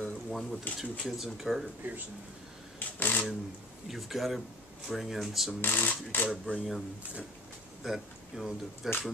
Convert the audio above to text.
One with the two kids in Carter. Pearson. I mean, you've got to bring in some youth. You've got to bring in that, you know, the veteran.